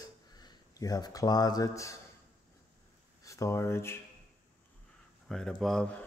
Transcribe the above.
You have closets, storage right above.